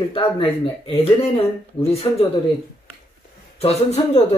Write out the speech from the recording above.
따라내지만 예전에는 우리 선조들이 조선 선조들.